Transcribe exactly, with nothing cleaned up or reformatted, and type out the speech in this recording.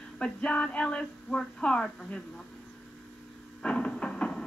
But John Ellis works hard for his lovers.